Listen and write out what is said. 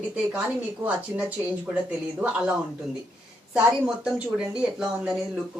కానీ మీకు ఆ చిన్న చేంజ్ కూడా తెలియదు, అలా ఉంటుంది. శారీ మొత్తం చూడండి ఎట్లా ఉందనేది లుక్.